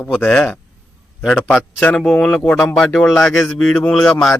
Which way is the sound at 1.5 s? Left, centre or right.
Centre.